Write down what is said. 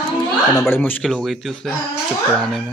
वरना बड़ी मुश्किल हो गई थी उसे चुप कराने में।